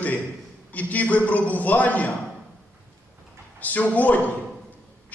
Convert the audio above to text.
І ті випробування сьогодні.